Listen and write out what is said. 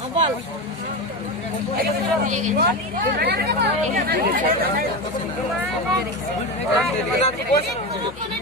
বল।